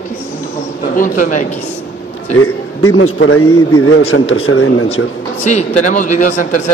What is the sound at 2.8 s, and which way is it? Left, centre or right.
A man's voice, left.